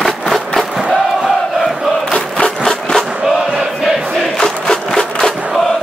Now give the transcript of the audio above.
No other club. But FKC.